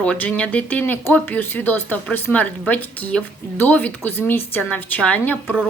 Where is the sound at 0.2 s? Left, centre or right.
Left.